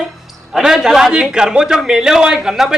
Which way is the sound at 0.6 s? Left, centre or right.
Centre.